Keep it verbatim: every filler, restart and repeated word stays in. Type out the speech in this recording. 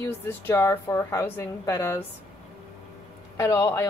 Use this jar for housing bettas at all. I